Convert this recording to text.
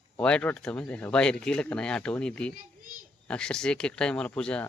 वाईट वाटतं माहिती आहे का, बाहेर गेलं का नाही आठवण येते अक्षरशः. एक एक टायमाला पूजा.